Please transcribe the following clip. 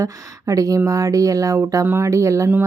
ಅಡುಗೆ ಮಾಡಿ ಎಲ್ಲ ಊಟ ಮಾಡಿ ಎಲ್ಲನೂ.